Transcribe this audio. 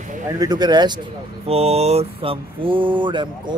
And we took a rest for some food and.